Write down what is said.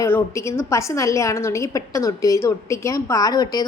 ഒട്ടിക്കുന്നത് പശ നല്ലതാണെന്നുണ്ടെങ്കിൽ പെട്ടെന്ന് ഒട്ടി വരും. ഇത് ഒട്ടിക്കാൻ പാടുപെട്ടേന്ന്.